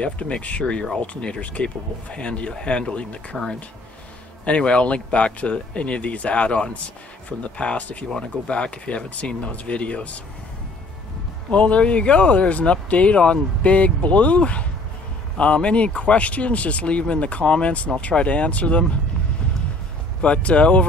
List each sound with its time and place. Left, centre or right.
0.0 s speech: left
4.5 s speech: left
11.5 s speech: left
20.2 s speech: left